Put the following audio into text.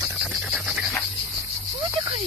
見てこれ。